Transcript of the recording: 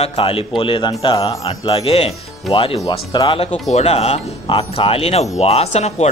కాలిపోలేదంట. అట్లాగే వారి వస్త్రాలకు కూడా ఆ కాలిన వాసన కూడా.